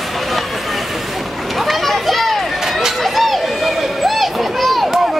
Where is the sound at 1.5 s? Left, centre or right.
Centre.